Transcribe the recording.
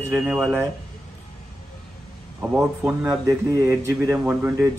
रहने वाला है। अबाउट फ़ोन में आप देख लीजिए 8 GB RAM 128।